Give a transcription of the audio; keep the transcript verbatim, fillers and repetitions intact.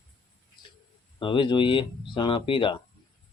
હવે જોઈએ ચણા પીરા.